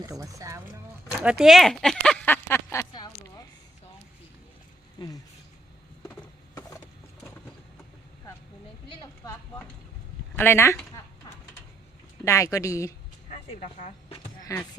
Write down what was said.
ตัว สาวเนาะ โอเค สาวเหรอ2 ปี อืม ผักอยู่ในพี่เล่นฟักบ่ อะไรนะ ผักผัก ได้ก็ดี 50เหรอคะ 50